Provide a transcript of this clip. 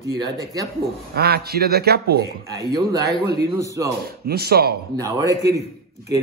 Tirar daqui a pouco. Ah, tira daqui a pouco. É, aí eu largo ali no sol. No sol. Na hora que ele